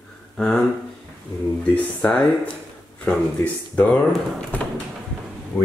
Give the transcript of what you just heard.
And in this side, from this door, we